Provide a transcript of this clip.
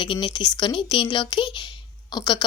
గిన్నె తీసుకొని దీనిలోకి ఒక